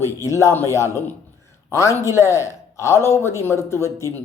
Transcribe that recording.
இல்லாமையாலும் ஆங்கில ஆலோபதி மருத்துவத்தின்.